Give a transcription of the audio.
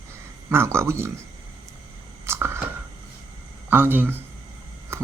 มากกว่าผู้หญิง เอาจริง